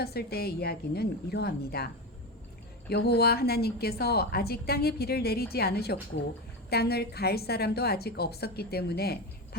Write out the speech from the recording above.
때의 이야기는 이러합니다. 여호와 하나님께서 아직 땅에 비를 내리지 않으셨고 땅을 갈 사람도 아직 없었기 때문에.